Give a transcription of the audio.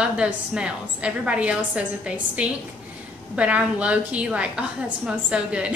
Love those smells. Everybody else says that they stink, but I'm low-key like, oh, that smells so good.